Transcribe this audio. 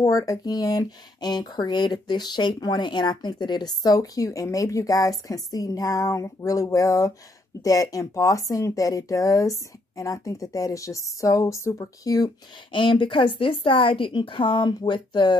Again and created this shape on it, and I think that it is so cute. And maybe you guys can see now really well that embossing that it does, and I think that that is just so super cute. And because this die didn't come with the